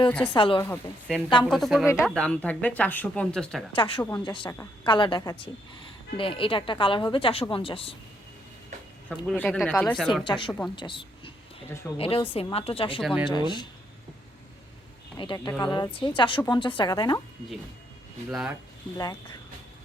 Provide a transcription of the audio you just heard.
হচ্ছে সালোয়ার হবে। সেম। দাম কত পড়বে এটা? দাম থাকবে 450 টাকা। 450 টাকা। কালার দেখাচ্ছি। এটা একটা কালার হবে 450। এটা সবগুলোর সাথে একটা colour same 450। এটা সবুজ। এটাও সেম, মাত্র 450। এটা একটা কালার আছে, 450 টাকা, তাই না? জি। ব্ল্যাক। ব্ল্যাক।